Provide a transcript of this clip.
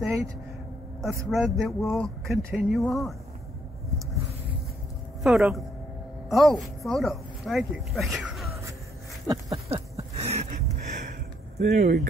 State, a thread that will continue on. Photo. Oh, photo. Thank you. Thank you. There we go.